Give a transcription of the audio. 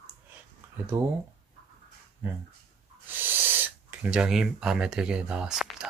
그래도 굉장히 마음에 들게 나왔습니다.